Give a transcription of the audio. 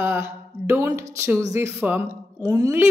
Don't choose the firm only.